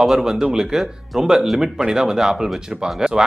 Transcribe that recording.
Power வந்து உங்களுக்கு ரொம்ப லிமிட் பண்ணி தான் வந்து ஆப்பிள் வச்சிருப்பாங்க. ஸோ